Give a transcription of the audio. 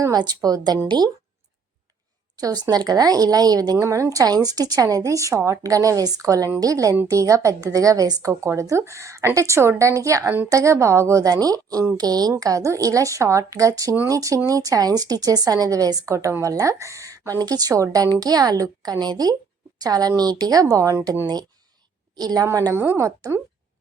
మర్చిపోవద్దండి. చూస్తున్నారు కదా, ఇలా ఈ విధంగా మనం చైన్ స్టిచ్ అనేది షార్ట్గానే వేసుకోవాలండి, లెంతీగా పెద్దదిగా వేసుకోకూడదు. అంటే చూడడానికి అంతగా బాగోదని ఇంకేం కాదు. ఇలా షార్ట్గా చిన్ని చిన్ని చైన్ స్టిచెస్ అనేది వేసుకోవటం వల్ల మనకి చూడడానికి ఆ లుక్ అనేది చాలా నీట్గా బాగుంటుంది. ఇలా మనము మొత్తం.